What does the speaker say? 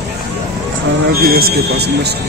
खाना भी है इसके पास मछली।